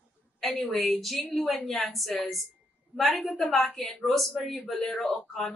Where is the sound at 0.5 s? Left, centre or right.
Left.